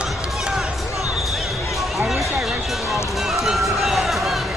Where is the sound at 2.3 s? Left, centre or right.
Centre.